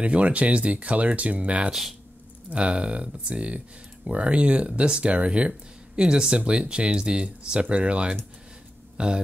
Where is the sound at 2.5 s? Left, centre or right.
Right.